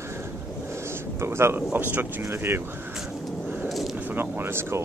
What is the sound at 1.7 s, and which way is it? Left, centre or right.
Speech, right.